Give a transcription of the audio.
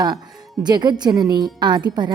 జగజ్జనని ఆదిపరా.